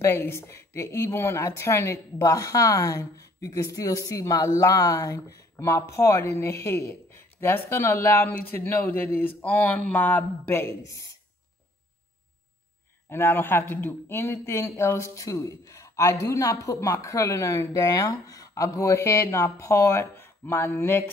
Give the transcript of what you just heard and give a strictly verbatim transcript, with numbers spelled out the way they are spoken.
Base that even when I turn it behind, you can still see my line, my part in the head. That's gonna allow me to know that it's on my base. And I don't have to do anything else to it. I do not put my curling iron down. I go ahead and I part my next.